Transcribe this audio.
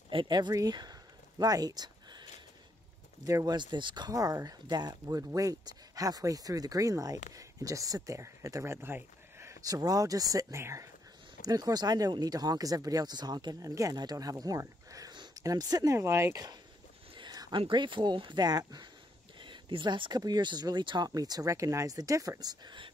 At every light, there was this car that would wait halfway through the green light and just sit there at the red light. So we're all just sitting there. And of course, I don't need to honk because everybody else is honking. And again, I don't have a horn. And I'm sitting there like, I'm grateful that these last couple years has really taught me to recognize the difference.